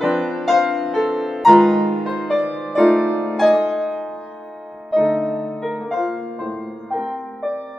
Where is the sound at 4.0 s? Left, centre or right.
Left.